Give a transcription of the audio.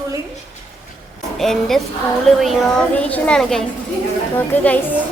എന്റെ school റിനോവേഷനാണ് guys. നോക്ക് guys.